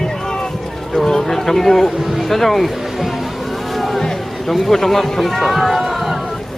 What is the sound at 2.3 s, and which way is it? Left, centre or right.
Speech, centre.